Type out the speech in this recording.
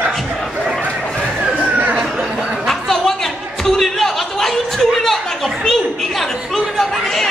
I saw one guy tooted it up. I said, why you tooted up like a flute? He got it fluted up in the air.